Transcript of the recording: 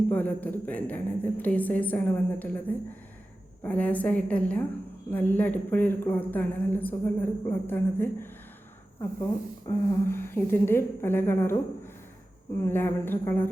പോലത്തെ ഒരു പാൻറ്റാണ് ഇത്. ഫ്രീ സൈസാണ് വന്നിട്ടുള്ളത്. പലാസായിട്ടല്ല, നല്ല അടിപൊളി ഒരു ക്ലോത്താണ്, നല്ല സുഖമുള്ളൊരു ക്ലോത്താണിത്. അപ്പോൾ ഇതിന്റെ പല കളറും, ലാവൻഡർ കളറും.